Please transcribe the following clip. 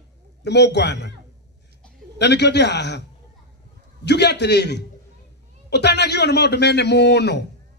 Nĩ mũngwana na nĩkĩo ndĩ haha njuge atĩrĩrĩ, ũtanagio nĩ maũndũ mene mũno.